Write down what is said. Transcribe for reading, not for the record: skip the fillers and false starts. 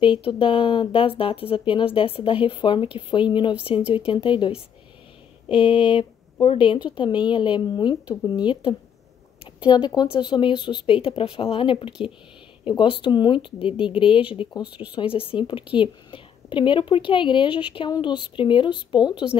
Das datas, apenas dessa da reforma, que foi em 1982. Por dentro também ela é muito bonita. Afinal de contas, eu sou meio suspeita para falar, né? Porque eu gosto muito de igreja, de construções assim, porque... Primeiro porque a igreja acho que é um dos primeiros pontos, né?